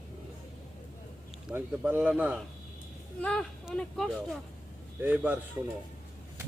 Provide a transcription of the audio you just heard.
ভাঙতে পারলা না? না, অনেক কষ্ট। এইবার শোনো।